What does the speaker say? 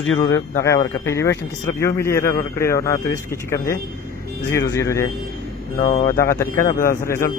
0 دغه ورکړ. په elevation کې صرف 1 ملي error ورکړی او north west کې چې کوم دی 0 0 دی. نو دغه طریقه ده، result.